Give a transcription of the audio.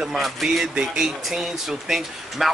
My beard, they 18, so think.